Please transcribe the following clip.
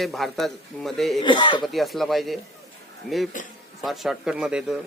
भारतामध्ये एक राष्ट्रपती असला पाहिजे. मी फार शॉर्टकटमध्ये येतो.